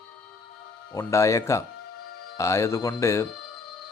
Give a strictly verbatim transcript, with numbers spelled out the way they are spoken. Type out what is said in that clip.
ഉണ്ടായേക്കാം. ആയതുകൊണ്ട്.